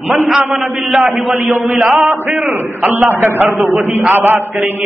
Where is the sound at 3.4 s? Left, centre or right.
Centre.